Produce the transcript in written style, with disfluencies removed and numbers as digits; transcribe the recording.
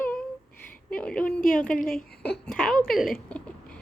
นี่รุ่นเดียวกันเลย เท่ากันเลย